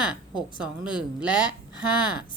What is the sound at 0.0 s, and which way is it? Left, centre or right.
A woman's voice, centre.